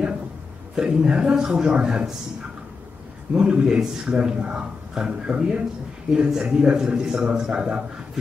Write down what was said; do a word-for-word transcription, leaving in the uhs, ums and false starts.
فإنها لا تخرج عن هذا السياق منذ بداية الاستقلال مع قانون الحريات إلى التعديلات التي صدرت بعد. في.